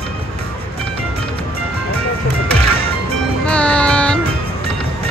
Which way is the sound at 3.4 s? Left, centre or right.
Centre.